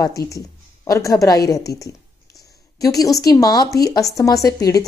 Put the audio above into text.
पाती थी और घबराई रहती थी, क्योंकि उसकी माँ भी अस्थमा से पीड़ित।